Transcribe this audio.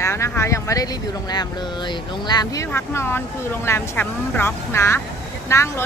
แล้วนะคะ ยังไม่ได้รีวิวโรงแรมเลย โรงแรมที่พักนอนคือโรงแรมแชมป์ร็อกนะ นั่งรถ